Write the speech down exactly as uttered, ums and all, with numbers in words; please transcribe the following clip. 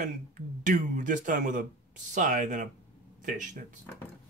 Dude, this time with a scythe and a fish. That's.